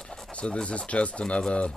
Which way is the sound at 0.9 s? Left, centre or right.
Left.